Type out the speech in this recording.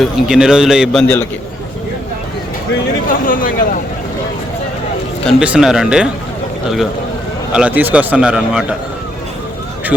ఇంకెన్ని రోజులు ఇబ్బంది వీళ్ళకి. కనిపిస్తున్నారండి, అదిగో అలా తీసుకొస్తున్నారు అనమాట.